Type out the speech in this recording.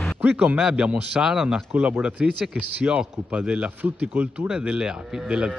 Qui con me abbiamo Sara, una collaboratrice che si occupa della frutticoltura e delle api dell'azienda.